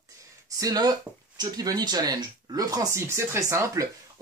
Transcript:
C'est le Chubby Bunny Challenge. Le principe, c'est très simple.